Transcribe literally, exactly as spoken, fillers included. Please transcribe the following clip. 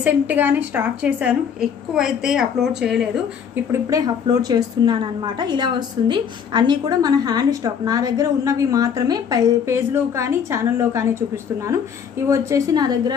రీసెంట్గానే స్టార్ట్ చేశాను, ఎక్కువైతే అప్లోడ్ చేయలేదు, ఇప్పుడిప్పుడే అప్లోడ్ చేస్తున్నాను అనమాట. ఇలా వస్తుంది అన్నీ కూడా మన హ్యాండ్ స్టాక్, నా దగ్గర ఉన్నవి మాత్రమే పై పేజ్లో కానీ ఛానల్లో కానీ చూపిస్తున్నాను. ఇవి వచ్చేసి నా దగ్గర.